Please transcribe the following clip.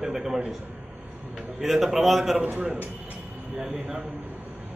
Recommendation. ఇది ఎంత ప్రమాదకరమో చూడండి.